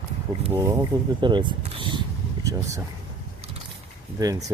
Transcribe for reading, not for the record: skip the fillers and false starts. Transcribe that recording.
Футболу. А тут вітерець почався. Денці.